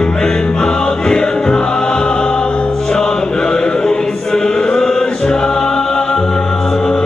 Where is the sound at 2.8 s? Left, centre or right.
Centre.